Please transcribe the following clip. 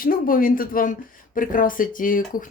Бо він тут вам прикрасить кухню.